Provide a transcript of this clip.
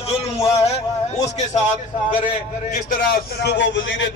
जुल्म हुआ है उसके साथ करें। जिस तरह सुबह वजीर।